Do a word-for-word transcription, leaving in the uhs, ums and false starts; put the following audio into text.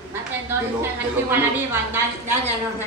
De lo- de lo Aquí Gualariba, nadie nos.